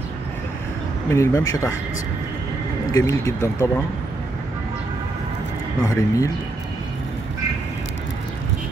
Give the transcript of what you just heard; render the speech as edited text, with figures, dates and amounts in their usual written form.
من الممشى تحت. جميل جدا طبعا نهر النيل.